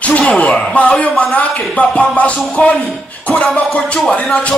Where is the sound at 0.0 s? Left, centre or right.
Left.